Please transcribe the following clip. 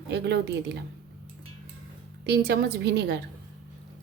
এগুলোও দিয়ে দিলাম। 3 চামচ ভিনিগার।